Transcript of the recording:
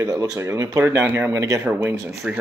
That looks like it. Let me put her down here. I'm going to get her wings and free her.